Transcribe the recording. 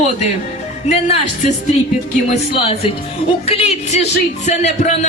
Не наш це стрій під кимось лазить. У клітці жить — це не про.